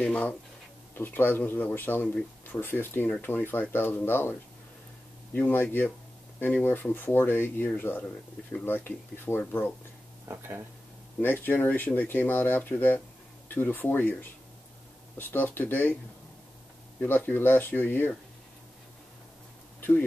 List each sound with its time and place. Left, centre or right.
0.0 s speech: centre
10.3 s speech: right
11.1 s speech: left
15.1 s speech: left
17.1 s speech: left